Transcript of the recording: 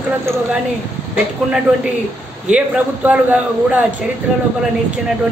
కానీ పెట్టుకున్నటువంటి ఏ ప్రభుత్వాలు కూడా చరిత్ర లోపల నిలిచినటువంటి.